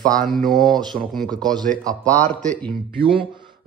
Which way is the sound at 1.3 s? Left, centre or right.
Centre.